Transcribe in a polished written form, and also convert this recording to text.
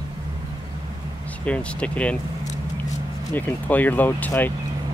Sit here and stick it in. You can pull your load tight.